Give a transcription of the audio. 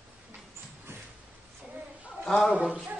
Árbol.